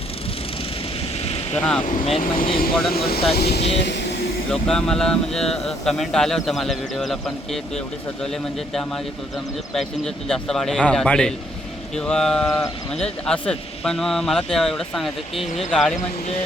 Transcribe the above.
तर हां, मेन म्हणजे इम्पॉर्टंट गोष्ट अशी की लोक मला म्हणजे कमेंट आले होते मला व्हिडिओला पण की तू एवढी सजवले म्हणजे त्यामागे तुझं म्हणजे पॅसेंजर तू जास्त भाडे वगैरे भाडे. असेल किंवा म्हणजे असंच. पण मला ते एवढंच सांगायचं की ही गाडी म्हणजे.